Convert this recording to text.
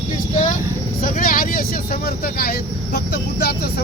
Buddhist सगळे आर्यचे समर्थक आहेत, फक्त बुद्धाचं.